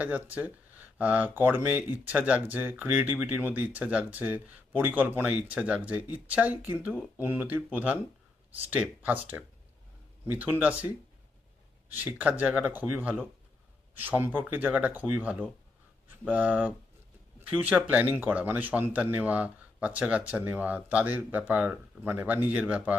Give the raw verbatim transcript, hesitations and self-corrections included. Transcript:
যাচ্ছে, কর্মে ইচ্ছা জাগছে, ক্রিয়েটিভিটির মধ্যে ইচ্ছা জাগছে, পরিকল্পনায় ইচ্ছা জাগছে। ইচ্ছাই কিন্তু উন্নতির প্রধান step, first step. মিথুন রাশি, শিক্ষার জায়গাটা খুবই ভালো, সম্পর্কের জায়গাটা খুবই ভালো, ফিউচার প্ল্যানিং করা মানে সন্তান নেওয়া, বাচ্চা কাচ্চা নেওয়া, তাদের ব্যাপার মানে বা নিজের ব্যাপার।